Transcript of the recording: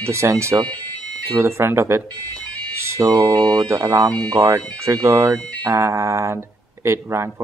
the sensor, through the front of it. So the alarm got triggered and it rang for